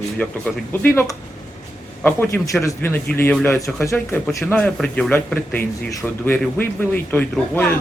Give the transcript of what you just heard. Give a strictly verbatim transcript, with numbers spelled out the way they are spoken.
Як то кажуть, будинок. А потім через дві неділі являється хазяйка і починає пред'являти претензії, що двері вибили, і то, і другое.